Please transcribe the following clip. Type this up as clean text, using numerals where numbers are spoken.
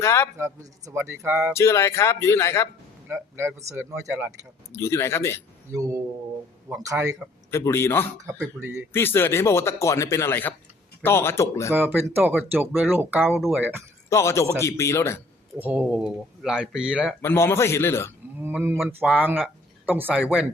ครับ ครับสวัสดีครับ ชื่ออะไรครับ อยู่ที่ไหนครับ นายประเสริฐน้อยจรัสครับ อยู่ที่ไหนครับเนี่ย อยู่หวังไคครับ เพชรบุรีเนาะ ครับเพชรบุรี พี่เสิร์ชเห็นบอกว่าแต่ก่อนเนี่ยเป็นอะไรครับ ต้อกระจกเลย ก็เป็นต้อกระจกด้วยโรคเกาต์ด้วย ต้อกระจกมากี่ปีแล้วเนี่ย โอ้โหหลายปีแล้ว มันมองไม่ค่อยเห็นเลยเหรอ มันฟางอะต้องใส่แว่น